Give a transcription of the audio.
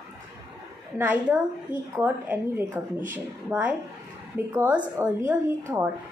Neither he got any recognition. Why? Because earlier he thought